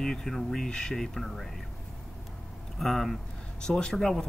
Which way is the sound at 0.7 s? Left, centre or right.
Centre.